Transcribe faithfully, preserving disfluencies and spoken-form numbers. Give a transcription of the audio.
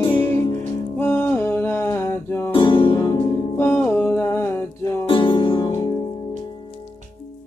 But I don't know, but I don't know.